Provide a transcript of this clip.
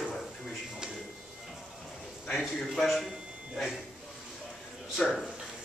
What the commission will do. I answer your question? Thank you. Sir?